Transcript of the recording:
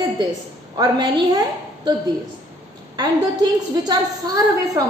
This, और many है तो these. And the things which are far away from.